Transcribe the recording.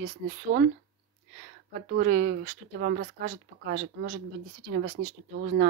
Интересный сон, который что-то вам расскажет, покажет. Может быть, действительно во сне что-то узнаете.